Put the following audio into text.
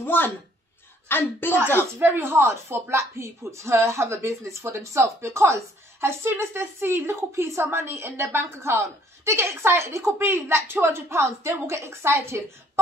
One and build up. But it's very hard for black people to have a business for themselves because as soon as they see little piece of money in their bank account, they get excited. It could be like £200, they will get excited.